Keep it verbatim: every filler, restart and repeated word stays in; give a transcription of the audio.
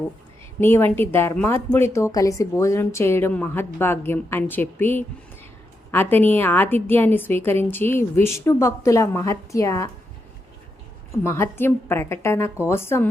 నీ వంటి ధర్మాత్ముడితో కలిసి భోజనం చేయడం మహద్భాగ్యం అని చెప్పి అతని ఆతిథ్యాన్ని స్వీకరించి విష్ణు భక్తుల మహత్య మహత్యం ప్రకటన కోసం.